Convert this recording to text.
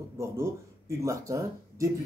Bordeaux, Hugues Martin, député.